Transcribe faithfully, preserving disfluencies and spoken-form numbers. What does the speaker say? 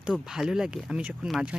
ভালো লাগে। আমি যখন মাঝে।